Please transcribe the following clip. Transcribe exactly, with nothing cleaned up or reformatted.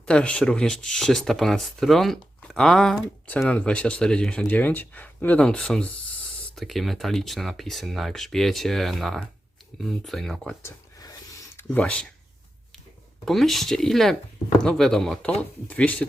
Też również trzysta ponad stron, a cena dwadzieścia cztery dziewięćdziesiąt dziewięć. No wiadomo, to są z-, takie metaliczne napisy na grzbiecie, na, no tutaj na okładce. I właśnie. Pomyślcie, ile, no wiadomo, to dwieście.